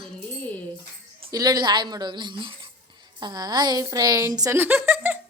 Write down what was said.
ಎಲ್ಲಿ? ಇಲ್ಲ, hi ಮಾಡೋಗ್ಲಿ. Hi friends.